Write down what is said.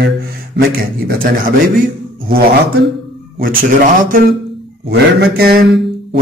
مكان. يبقى تاني حبايبي، who عاقل، which غير عاقل، where مكان.